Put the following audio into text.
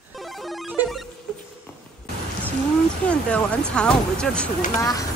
今天的晚餐我们就出啦。